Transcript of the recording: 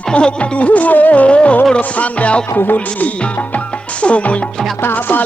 মোক দুয়োর খান দেও খুলি, ও মুই খেতা।